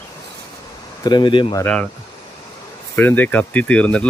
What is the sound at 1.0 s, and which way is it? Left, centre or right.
Speech, centre.